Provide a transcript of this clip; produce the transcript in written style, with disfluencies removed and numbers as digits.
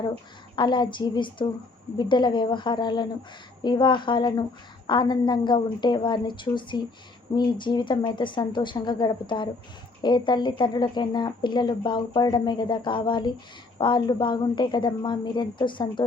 అలా జీవిస్తూ బిడ్డల వ్యవహారాలను, వివాహాలను ఆనందంగా ఉంటే వారిని చూసి మీ జీవితం అయితే సంతోషంగా గడుపుతారు. ఏ తల్లిదండ్రులకైనా పిల్లలు బాగుపడడమే కదా కావాలి. వాళ్ళు బాగుంటే కదమ్మా మీరెంతో సంతోష.